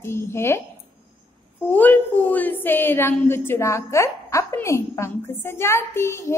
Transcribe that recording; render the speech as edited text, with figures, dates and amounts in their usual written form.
है, फूल फूल से रंग चुराकर अपने पंख सजाती है।